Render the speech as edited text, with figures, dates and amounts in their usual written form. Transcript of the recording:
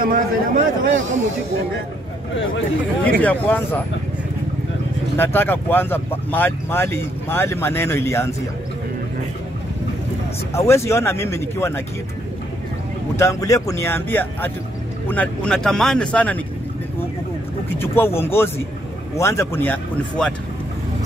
Nyamaza, nyamaza wewe kama hujui kuongea. Kitu ya kwanza nataka kuanza mahali maneno ilianzia. Hawezi ona mimi nikiwa na kitu utangulie kuniambia ati unatamani sana ukichukua uongozi uanze kunifuata.